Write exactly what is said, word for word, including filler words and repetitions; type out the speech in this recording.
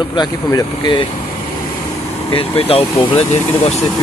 Por aqui, família, porque tem que respeitar o povo, né? Tem gente que não gosta de ser.